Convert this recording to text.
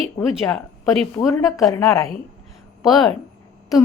ऊर्जा परिपूर्ण करणार आहे. पण तुम्ही.